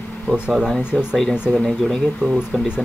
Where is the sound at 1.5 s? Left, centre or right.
Centre.